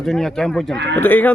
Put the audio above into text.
দুনিয়া ক্যাম্প পর্যন্ত। তো এখানে।